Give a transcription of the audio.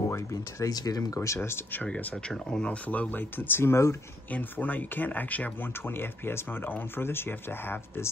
In today's video, I'm going to show you guys how to turn on and off low latency mode in Fortnite. You can't actually have 120 FPS mode on for this. You have to have this.